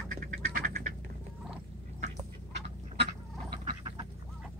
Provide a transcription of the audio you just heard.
(no speech)